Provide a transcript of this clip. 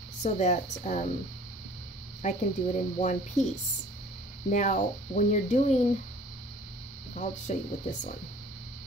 So that I can do it in one piece. Now, when you're doing, I'll show you with this one.